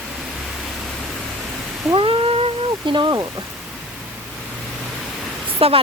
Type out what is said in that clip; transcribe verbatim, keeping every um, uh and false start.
ว้าวพี่น้อง สวรรค์